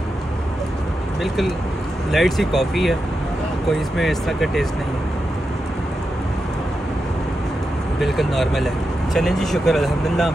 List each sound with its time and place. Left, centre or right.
1.2 s speech: centre
8.0 s speech: centre